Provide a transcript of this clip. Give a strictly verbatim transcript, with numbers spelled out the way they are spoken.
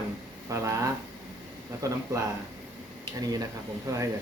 ปลาร้า แล้วก็น้ำปลา แค่นี้นะครับผมถ้าใครอยาก